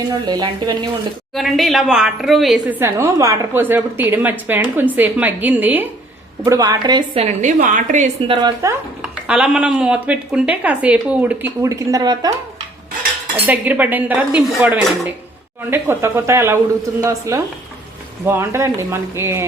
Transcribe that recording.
ఇలాంటివన్నీ వండుకోనండి. ఇలా వాటర్ వేసేసాను. వాటర్ పోసేటప్పుడు తీయడం మర్చిపోయాను. కొంచెంసేపు మగ్గింది. ఇప్పుడు వాటర్ వేసానండి. వాటర్ వేసిన తర్వాత అలా మనం మూత పెట్టుకుంటే కాసేపు ఉడికిన తర్వాత దగ్గర పడిన తర్వాత దింపుకోవడమేనండి. చూడండి కొత్త కొత్త ఎలా ఉడుకుతుందో అసలు బాగుంటుందండి మనకి.